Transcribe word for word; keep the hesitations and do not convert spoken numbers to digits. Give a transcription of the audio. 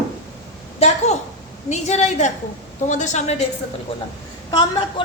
দেখো, নিজেরাই দেখো, তোমাদের সামনে ডেস্ক করলাম। Come back.